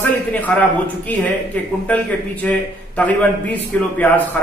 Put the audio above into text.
फसल इतनी खराब हो चुकी है कि कुंटल के पीछे तकरीबन 20 किलो प्याज।